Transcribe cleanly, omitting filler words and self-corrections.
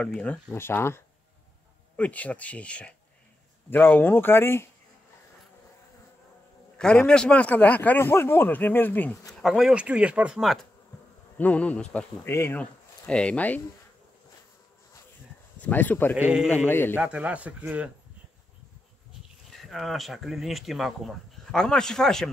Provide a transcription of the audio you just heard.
Albină. Așa. Uite și tată și aici. De la unul care mers masca, da? Care a fost bună și ne-a mers bine. Acum eu știu, ești parfumat. Nu, nu, nu sunt parfumat. Ei, nu. Ei, mai... Se mai supăr că umblăm la ele. Tată, lasă că... Așa, că le liniștim acum. Acum ce facem?